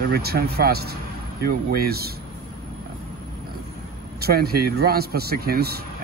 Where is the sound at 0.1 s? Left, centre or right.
Right.